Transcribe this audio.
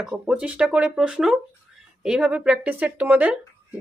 দেখো 25টা করে প্রশ্ন, এইভাবে প্র্যাকটিস সেট তোমাদের।